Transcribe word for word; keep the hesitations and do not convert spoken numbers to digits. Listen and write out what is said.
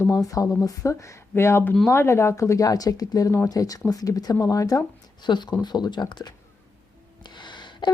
Sağlaması veya bunlarla alakalı gerçekliklerin ortaya çıkması gibi temalarda söz konusu olacaktır.